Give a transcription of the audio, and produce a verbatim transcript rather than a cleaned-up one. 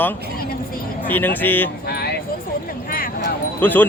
อง สี่หนึ่งสี่ สี่หนึ่งสี่ ศูนย์ศูนย์หนึ่งห้าค่ะ ศูนย์ศูนย์.